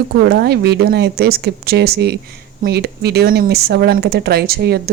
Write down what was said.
కూడా ఈ వీడియోని అయితే స్కిప్ చేసి మీ వీడియోని మిస్ అవ్వడానికి అయితే ట్రై చేయొద్దు.